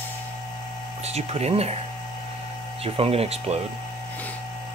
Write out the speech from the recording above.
What did you put in there? Is your phone gonna explode?